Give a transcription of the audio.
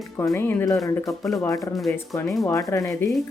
పెట్టుకొని ఇందులో 2 కప్పులు వాటర్ని వేసుకొని వాటర్ అనేది